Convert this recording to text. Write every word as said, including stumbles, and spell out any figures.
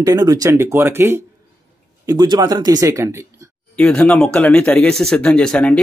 ఉంటేనే రుచి అండి కూరకి. ఈ గుజ్జు మాత్రం తీసేయకండి. ఈ విధంగా ముక్కలన్నీ తరిగేసి సిద్ధం చేశానండి.